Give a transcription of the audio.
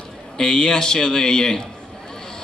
אהיה אשר אהיה.